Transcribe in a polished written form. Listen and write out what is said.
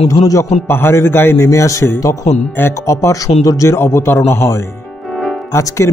রংধনু যখন পাহাড়ের গায়ে নেমে আসে তখন এক অপার সৌন্দর্যের অবতারণা হয়। আজকের।